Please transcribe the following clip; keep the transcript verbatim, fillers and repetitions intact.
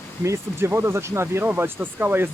W miejscu, gdzie woda zaczyna wirować, ta skała jest